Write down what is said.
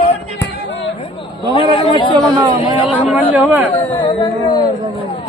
তোমার আগে মারতে হবে না, মারলে হবে।